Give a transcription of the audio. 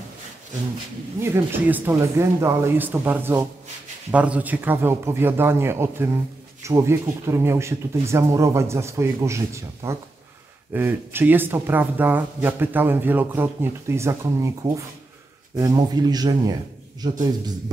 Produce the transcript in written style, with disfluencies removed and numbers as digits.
Nie wiem, czy jest to legenda, ale jest to bardzo, bardzo ciekawe opowiadanie o tym człowieku, który miał się tutaj zamurować za swojego życia, tak? Czy jest to prawda? Ja pytałem wielokrotnie tutaj zakonników, mówili, że nie, że to jest